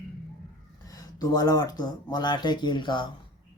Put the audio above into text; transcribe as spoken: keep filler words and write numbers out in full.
तुम्हाला वाटतं मला अटॅक येईल का?